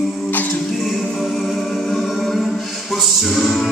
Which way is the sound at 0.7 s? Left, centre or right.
Centre.